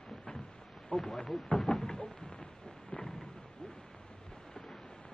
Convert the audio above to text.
Oh, boy, oh. Oh.